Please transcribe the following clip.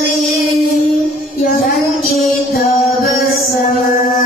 Yang kita bersama.